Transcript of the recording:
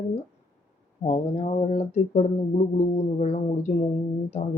അവനാ വെള്ളത്തിൽ കിടന്ന് ഗ്ലു ഗ്ലൂന്ന് വെള്ളം കുടിച്ച് മുങ്ങി താഴോട്ട്.